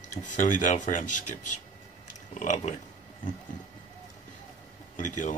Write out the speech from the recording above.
Philadelphia and Skips. Lovely. We'll eat the other one.